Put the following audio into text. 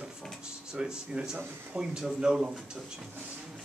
Force. So it's, you know, it's at the point of no longer touching that.